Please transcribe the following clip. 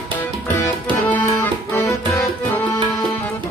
(no speech)